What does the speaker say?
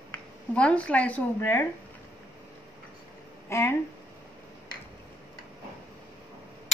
One slice of bread and